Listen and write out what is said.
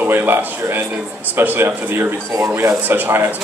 The way last year ended, especially after the year before, we had such high expectations.